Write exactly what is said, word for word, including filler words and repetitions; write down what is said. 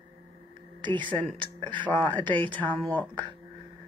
Decent for a daytime look.